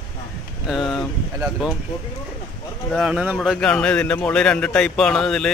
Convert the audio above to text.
അപ്പം ഇതാണ് നമ്മുടെ ഗണ്ണ്. ഇതിന്റെ മുകളിൽ രണ്ട് ടൈപ്പാണ് ഇതിൽ.